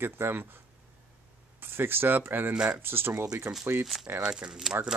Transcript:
Get them fixed up, and then that system will be complete, and I can mark it